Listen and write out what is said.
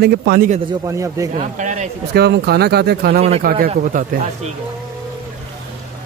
पानी के अंदर जो पानी आप देख रहे हैं, उसके बाद हम खाना खाते हैं, खाना वाना खा के आपको बताते हैं। ठीक है।